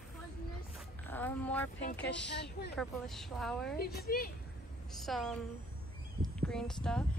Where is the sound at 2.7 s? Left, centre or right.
Centre.